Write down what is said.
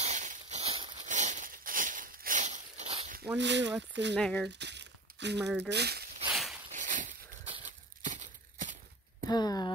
Wonder what's in there. Murder.